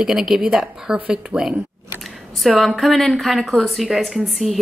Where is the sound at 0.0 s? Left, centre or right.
Centre.